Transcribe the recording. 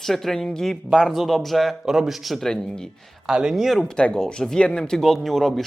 Trzy treningi, bardzo dobrze, robisz trzy treningi. Ale nie rób tego, że w jednym tygodniu robisz